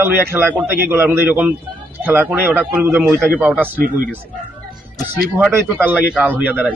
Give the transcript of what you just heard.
লইয়া খেলা করতে গিয়ে গলার মধ্যে এরকম খেলা করে হঠাৎ করে বোধহয় মই থাকি পাওটা স্লিপ হয়ে গেছে। স্লিপ হওয়াটাই তো তার লাগে কাল হইয়া দাঁড়ায়।